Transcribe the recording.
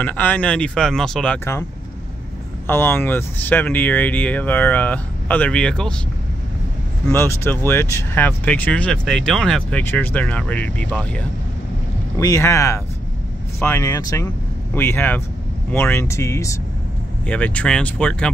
On i95muscle.com, along with 70 or 80 of our other vehicles, most of which have pictures. If they don't have pictures, they're not ready to be bought yet. We have financing, we have warranties, we have a transport company.